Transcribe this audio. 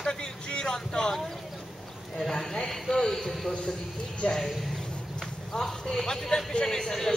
Il giro, Antonio. Era netto il percorso di TJ. Quanti tempi ci hai messo?